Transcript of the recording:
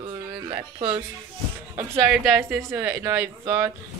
My post. I'm sorry that this is not evolved.